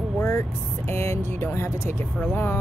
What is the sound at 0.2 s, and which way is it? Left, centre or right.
Speech, left.